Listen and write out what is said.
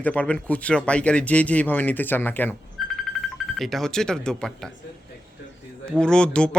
নিতে পারবেন খুচরা পাইকারি, যে যেইভাবে নিতে চান না কেন। এটা হচ্ছে এটার দোপাট্টা, পুরো।